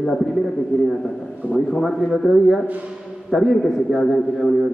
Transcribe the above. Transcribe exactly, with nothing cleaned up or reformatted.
La primera que quieren atacar. Como dijo Macri el otro día, está bien que se hayan creado universidades.